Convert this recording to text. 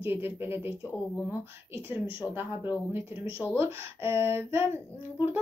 Gedir, belə deyək ki, oğlunu itirmiş olur, daha bir oğlunu itirmiş olur. Və burada.